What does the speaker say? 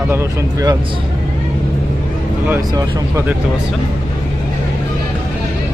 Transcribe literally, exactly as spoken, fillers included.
আদা, রসুন, পেঁয়াজ তোলা হয়েছে অসংখ্য, দেখতে পাচ্ছেন।